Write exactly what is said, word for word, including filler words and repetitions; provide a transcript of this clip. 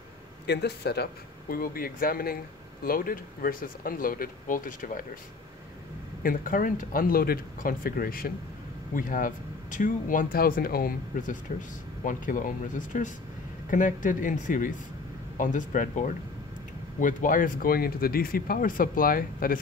In this setup, we will be examining loaded versus unloaded voltage dividers. In the current unloaded configuration, we have two one thousand ohm resistors, one kilo ohm resistors, connected in series on this breadboard, with wires going into the D C power supply that is